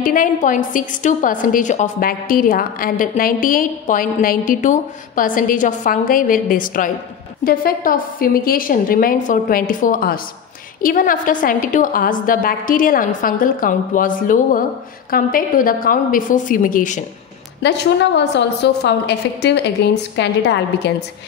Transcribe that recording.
99.62% of bacteria and 98.92% of fungi were destroyed. The effect of fumigation remained for 24 hours. Even after 72 hours, the bacterial and fungal count was lower compared to the count before fumigation. The churna was also found effective against Candida albicans.